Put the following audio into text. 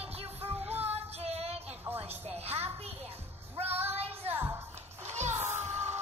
Thank you for watching, and always stay happy and rise up. Yeah!